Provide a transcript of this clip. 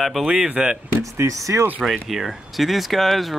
I believe that it's these seals right here. See these guys?